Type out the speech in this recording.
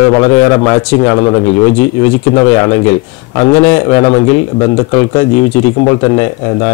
വളരെയേറെ മാച്ചിങ് ആണെന്നുണ്ടെങ്കിൽ, യോജിക്കുന്നവയാണെങ്കിൽ അങ്ങനെ വേണമെങ്കിൽ ബന്ധുക്കൾക്ക് ജീവിച്ചിരിക്കുമ്പോൾ തന്നെ.